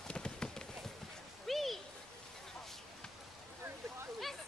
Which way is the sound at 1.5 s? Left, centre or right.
Centre.